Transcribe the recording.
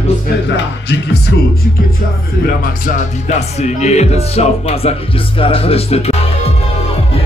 Swetra. Dziki wschód, Dzikie czasy. W ramach za adidasy. Nie jeden strzał w mazach, idzie w skarach, resztę to.